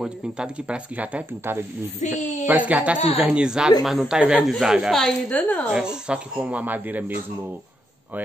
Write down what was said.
De pintada que parece que já tá pintada. Sim, parece que já tá se envernizada, mas não tá envernizada. Ainda não. É só que com uma madeira mesmo.